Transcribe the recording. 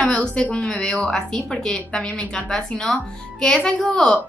No me guste cómo me veo así, porque también me encanta, sino que es algo